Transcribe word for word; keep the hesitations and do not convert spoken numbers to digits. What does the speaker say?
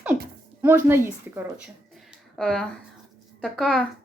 Ну, можна їсти, коротше. Е, така.